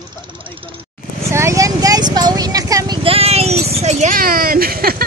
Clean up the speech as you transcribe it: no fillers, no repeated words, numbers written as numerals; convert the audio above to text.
So ayan guys, pauwi na kami guys. Ayan.